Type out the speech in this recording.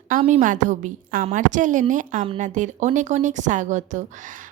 আমি মাধবী, আমার চ্যানেলে আপনাদের অনেক অনেক স্বাগত।